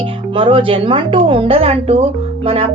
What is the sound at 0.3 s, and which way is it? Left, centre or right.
A woman's voice, right.